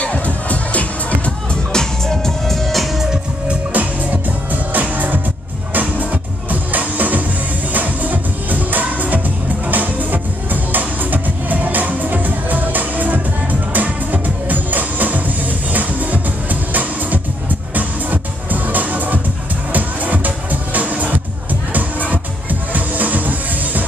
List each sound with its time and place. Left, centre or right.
0.0 s music: left
1.7 s music: centre
3.4 s music: right
22.1 s music: right